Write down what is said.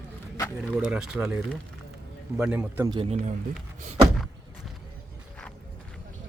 ఇక్కడ కూడా రస్ట్ రాలేదు. బండి మొత్తం జెన్యునే ఉంది.